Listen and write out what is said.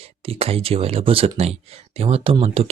ती काही जेवायला बसत नाही. तेव्हा तो म्हणतो.